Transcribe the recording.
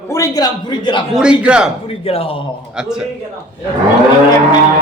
Kurigram, Kurigram. Kurigram. Kurigram, হ। আচ্ছা।